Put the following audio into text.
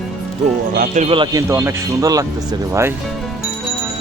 তো রাতের বেলা কিন্তু অনেক সুন্দর লাগতেছে রে ভাই।